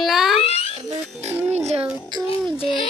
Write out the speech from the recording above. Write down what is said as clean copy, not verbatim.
এবার তুমি যাও, তুমি যাও।